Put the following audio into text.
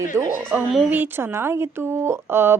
ಇದು ಮೂವಿ ಚೆನ್ನಾಗಿತ್ತು.